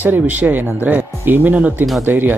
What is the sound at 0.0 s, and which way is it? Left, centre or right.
Speech, right.